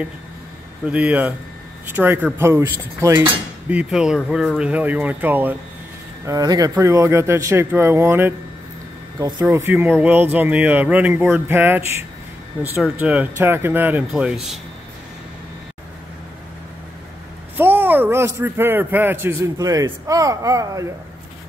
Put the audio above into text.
For the striker post, plate, B-pillar, whatever the hell you want to call it. I think I pretty well got that shaped where I want it. I'll throw a few more welds on the running board patch and start tacking that in place. 4 rust repair patches in place. Yeah.